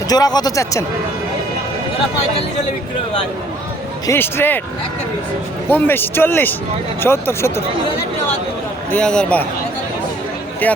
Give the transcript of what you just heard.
জোড়া কত চাচ্ছেন? ফিক্সড রেট কম বেশি 40, 70, 70, 2000 বা।